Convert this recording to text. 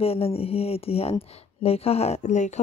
Vel a nih hi hei ti hian lehkha.